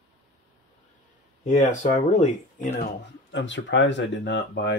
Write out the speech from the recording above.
Yeah, so I really, you know, I'm surprised I did not buy